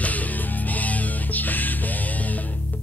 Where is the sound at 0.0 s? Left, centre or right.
Left.